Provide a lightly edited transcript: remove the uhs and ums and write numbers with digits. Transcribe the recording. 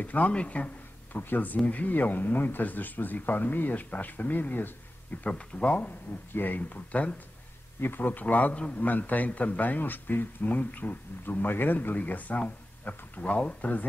Económica, porque eles enviam muitas das suas economias para as famílias e para Portugal, o que é importante, e, por outro lado, mantém também um espírito muito de uma grande ligação a Portugal, trazendo.